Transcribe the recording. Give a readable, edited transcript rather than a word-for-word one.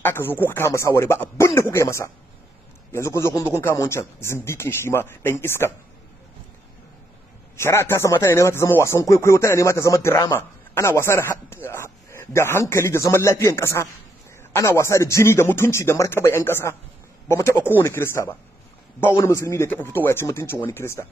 Aka zo kuka kama Sowore, ba abin da kuka yi masa. Yanzu kun zo kun kama wancan zindikin, shi ma ɗan iskan. Shari'a ta sama tana nema ta zama wasan kwaikwayo, tana nema ta zama drama. Ana wasa da hankali da zaman lafiyan ƙasa, ana wasa da jini da mutunci da martaba 'yan ƙasa. Ba mu taɓa kowane Kirista ba, ba wani musulmi da ya taɓa fitowa ya ci mutuncin wani Kirista.